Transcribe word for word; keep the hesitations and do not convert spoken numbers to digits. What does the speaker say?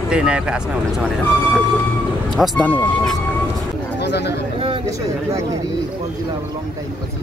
त्यही न्यायको आशमा हुनुहुन्छ भनेर। हस्, धन्यवाद। यसो हेर्दाखेरि पल्जीलाई अब लङ टाइम पछि।